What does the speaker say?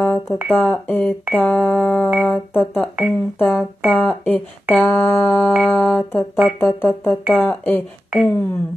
Ta ta e ta ta ta um ta ta e ta ta ta ta ta ta ta e um.